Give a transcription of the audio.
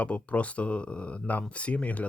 Або просто нам всім і